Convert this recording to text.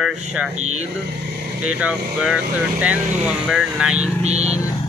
Shahid, date of birth 10 November 19.